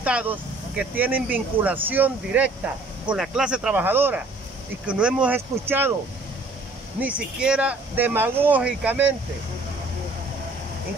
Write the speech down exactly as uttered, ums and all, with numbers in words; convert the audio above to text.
Que tienen vinculación directa con la clase trabajadora y que no hemos escuchado ni siquiera demagógicamente.